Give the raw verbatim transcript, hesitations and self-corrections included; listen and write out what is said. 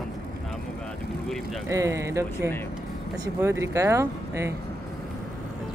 나무가 아주 물그림자가 네, 이렇게 멋있네요. 다시 보여드릴까요? 네.